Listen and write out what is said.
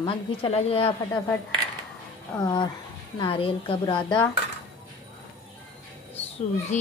नमक भी चला गया फटाफट, और नारियल का बुरादा, सूजी।